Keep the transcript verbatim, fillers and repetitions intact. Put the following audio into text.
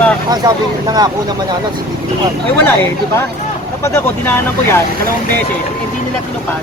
Ang sabi, nangako naman na ano, hindi tinupad. Ay wala eh, di ba? Kapag ako, dinaanan ko yan, dalawang beses, hindi nila tinupad.